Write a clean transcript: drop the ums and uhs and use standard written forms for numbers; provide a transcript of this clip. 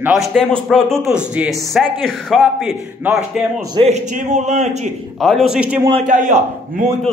Nós temos produtos de sex shop, nós temos estimulante. Olha os estimulantes aí, ó. Muitos.